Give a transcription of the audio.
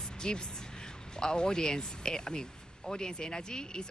Gives audience, I mean, audience energy is.